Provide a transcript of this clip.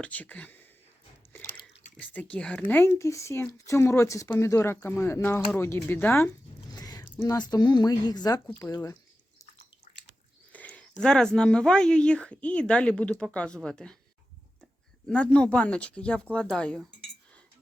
Ось такі гарненькі всі. В цьому році з помідориками на огороді біда у нас, тому ми їх закупили. Зараз намиваю їх і далі буду показувати. На дно баночки я вкладаю.